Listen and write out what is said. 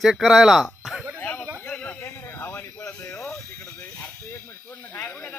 Check करायला.